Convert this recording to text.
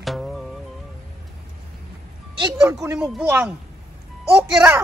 Ignon ko nimo buang. Okay ra.